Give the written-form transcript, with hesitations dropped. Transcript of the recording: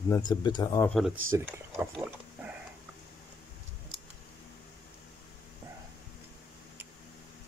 بدنا نثبتها. فلت السلك، عفوا.